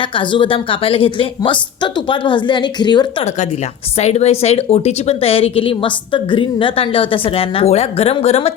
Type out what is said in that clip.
काजू बदाम कापायला घेतले, मस्त तुपात भाजले आणि खिरीवर तडका दिला. Side by side ओटीची पण तयारी केली. मस्त ग्रीन नथ आणल्या होत्या सगळ्यांना. पोळ्या गरम गरमच.